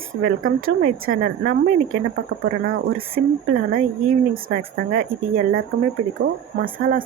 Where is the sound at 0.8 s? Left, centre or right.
Right.